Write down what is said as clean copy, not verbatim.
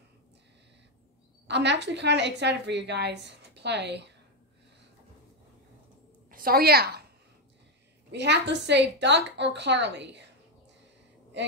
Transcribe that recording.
I'm actually kind of excited for you guys to play. So yeah, we have to save Duck or Carly.